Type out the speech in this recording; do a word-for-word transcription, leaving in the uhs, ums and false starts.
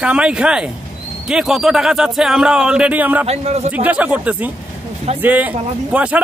কামাই খায়, কে কত টাকা চাচ্ছে আমরা অলরেডি আমরা জিজ্ঞাসা করতেছি যে পয়সাটা।